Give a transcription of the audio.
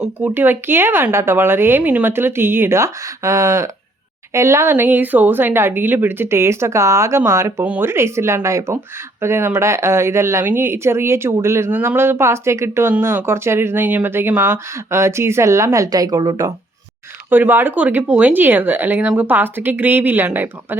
കൂട്ടി വയ്ക്കുകയേ വേണ്ട കേട്ടോ. വളരെ മിനിമത്തിൽ തീയിടുക. എല്ലാന്നുണ്ടെങ്കിൽ ഈ സോസ് അതിന്റെ അടിയിൽ പിടിച്ച് ടേസ്റ്റൊക്കെ ആകെ മാറിപ്പോവും, ഒരു ടേസ്റ്റ് ഇല്ലാണ്ടായപ്പം. അപ്പോൾ നമ്മുടെ ഇതെല്ലാം ഇനി ചെറിയ ചൂടിലിരുന്ന് നമ്മൾ പാസ്തയൊക്കെ ഇട്ട് വന്ന് കുറച്ച് നേരം ഇരുന്ന് കഴിയുമ്പോഴത്തേക്കും ആ ചീസെല്ലാം മെൽറ്റ് ആയിക്കോളൂ കേട്ടോ. ഒരുപാട് കുറുകി പോവുകയും ചെയ്യരുത്, അല്ലെങ്കിൽ നമുക്ക് പാസ്തയ്ക്ക് ഗ്രേവി ഇല്ലാണ്ടായിപ്പോവും. അപ്പോൾ.